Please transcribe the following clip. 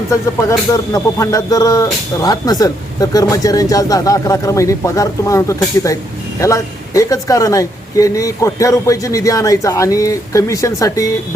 कर्मचाऱ्यांचा पगार जर नफा फंडात जर राहत नसेल तर कर्मचाऱ्यांचे आज 10-10, 11-11 महिने पगार तुम्हाला म्हणतो थकीत आहेत. याला एकच कारण आहे की यांनी कोट्या रुपयाची निधी आणायचा आणि कमिशनसाठी.